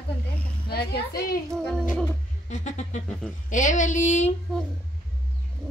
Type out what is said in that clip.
Contenta. ¿Verdad que sí? Evelyn.